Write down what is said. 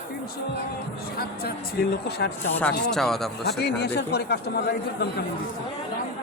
360 চাচ্ছি। 3 লক্ষ 60 চাওয়া। 60 চাওয়া দাম দর্শক। হাটে নিয়ে আসার পরে কাস্টমাররা এদের দাম কেমন দিচ্ছে?